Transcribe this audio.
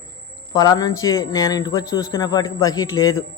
పొలం నుంచి నేను ఇంటికి వచ్చి చూసుకునేపాటికి బకెట్ లేదు.